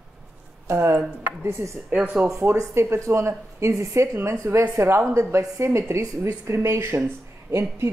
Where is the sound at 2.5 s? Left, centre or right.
Right.